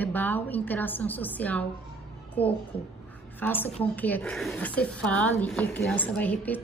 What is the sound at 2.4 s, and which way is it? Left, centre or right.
Speech, centre.